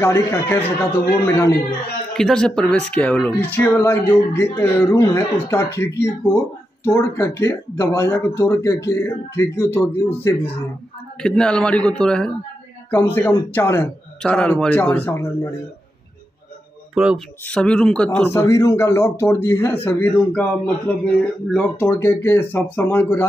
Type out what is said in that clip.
गाड़ी का कैश रखा तो वो मिला नहीं है। किधर से प्रवेश किया है वो लोग? पीछे वाला जो रूम है उसका खिड़की को तोड़ करके, दरवाजा को तोड़ करके, खिड़की को तोड़ के उससे घुसे हैं। कितने अलमारी को तोड़ा है? कम से कम चार है। चार अलमारी। चार अलमारी। पूरा सभी रूम का तोड़, सभी रूम का लॉक तोड़ दिए हैं। सभी रूम का मतलब लॉक तोड़ के सब सामान को।